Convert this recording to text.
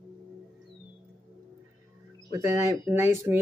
With a nice